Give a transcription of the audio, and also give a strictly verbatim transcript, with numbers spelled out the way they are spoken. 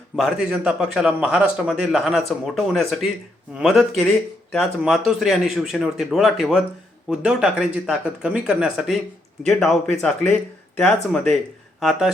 भारतीय जनता पक्षाला महाराष्ट्रामध्ये लहानाचं मोठं होण्यासाठी मदत केली, त्याच मातोश्री आणि शिवसेनेवरती डोळा ठेवत उद्धव ठाकरेंची ताकद कमी करण्यासाठी जे डावपेच आखले, त्याचमध्ये आता.